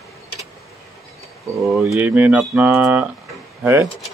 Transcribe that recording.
तो ये मेन अपना है।